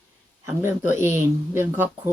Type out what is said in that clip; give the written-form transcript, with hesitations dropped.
ทั้งเรื่องตัวเอง เรื่องครอบครัว